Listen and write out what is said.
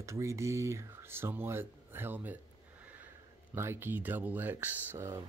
3D somewhat helmet, Nike DoubleX.